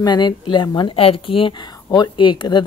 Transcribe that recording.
मैंने lemon add किए और एक अदद।